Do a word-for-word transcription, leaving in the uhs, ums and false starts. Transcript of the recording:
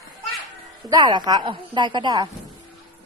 ได้เหรอคะเออได้ก็ได้